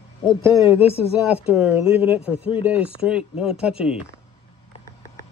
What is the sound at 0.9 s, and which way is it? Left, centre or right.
Speech, centre.